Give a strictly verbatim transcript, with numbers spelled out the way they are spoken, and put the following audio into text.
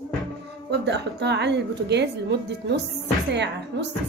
وابدا احطها على البوتاجاز لمدة نص ساعة، نص.